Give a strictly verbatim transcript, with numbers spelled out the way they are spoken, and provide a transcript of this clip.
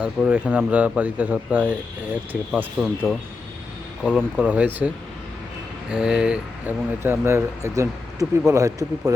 তারপরে এখানে আমরা বাড়ি কাঁঠাল প্রায় এক থেকে পাঁচ পর্যন্ত কলম করা হয়েছে। এবং এটা আমরা একজন টুপি বলা হয়, টুপি পরে।